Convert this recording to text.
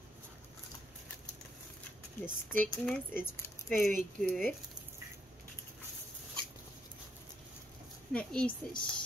The thickness is very good. Now, is